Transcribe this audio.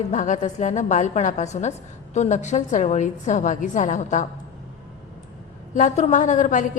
भागात असल्यानं बालपणापासूनच तो नक्षल चळवळीत सहभागी झाला होता. लातूर महानगरपालिकेत.